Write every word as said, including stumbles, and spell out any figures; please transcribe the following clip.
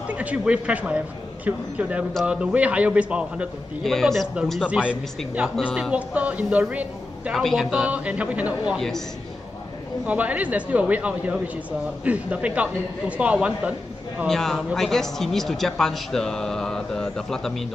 I think actually Wave Crash might have killed, killed there with the, the way higher base power of one hundred twenty. Even though there's the Yes, boosted resist. by Mystic Water. Yeah, Mystic Water in the rain, Tera Water Helping Handed. And Helping Handed. Wow. Yes. Oh, but at least there's still a way out here, which is uh, the fake out in, to stall one turn. Uh, from Yoko Yeah, I guess he needs to jet punch the the the Flutter Mane.